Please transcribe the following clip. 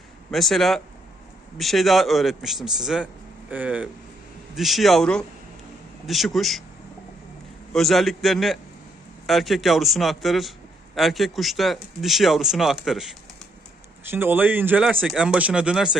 Mesela bir şey daha öğretmiştim size. Dişi yavru, dişi kuş özelliklerini erkek yavrusuna aktarır. Erkek kuş da dişi yavrusuna aktarır. Şimdi olayı incelersek, en başına dönersek.